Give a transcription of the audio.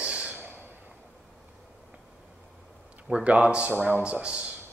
Where God surrounds us.